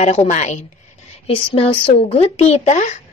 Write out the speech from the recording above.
Para kumain. It smells so good, Tita.